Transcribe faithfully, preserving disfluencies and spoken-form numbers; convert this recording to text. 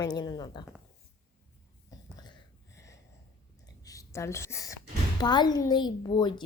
Мені не надо. Дальше. Спальний боді.